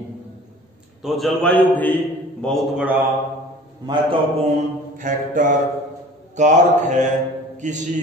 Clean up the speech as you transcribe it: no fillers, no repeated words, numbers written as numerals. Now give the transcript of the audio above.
तो जलवायु भी बहुत बड़ा महत्वपूर्ण फैक्टर, कारक है किसी।